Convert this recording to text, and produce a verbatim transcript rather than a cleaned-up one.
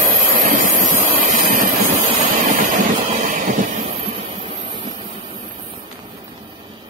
(no speech)